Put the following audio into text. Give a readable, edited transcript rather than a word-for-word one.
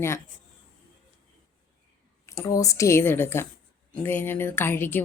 Roast ചെയ്തെടുക്കാം. ഇത് ഞാനിത് കഴുകി.